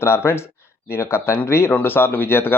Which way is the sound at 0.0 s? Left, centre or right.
Left.